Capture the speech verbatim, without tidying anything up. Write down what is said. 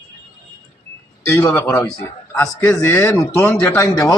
এইভাবে করা হয়েছে। আজকে যে নতুন যেটা দেওয়া।